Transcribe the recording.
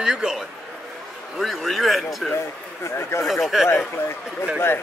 Are you going? Where are you heading to? Go play. Go play.